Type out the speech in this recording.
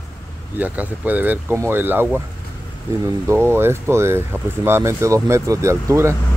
Y acá se puede ver cómo el agua inundó esto de aproximadamente 2 metros de altura.